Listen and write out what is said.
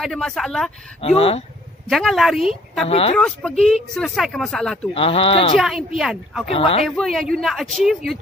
Ada masalah, you jangan lari, tapi terus pergi selesaikan masalah tu. Kejar impian. Okay, whatever yang you nak achieve, you